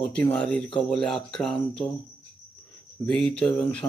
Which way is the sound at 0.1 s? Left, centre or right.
Centre.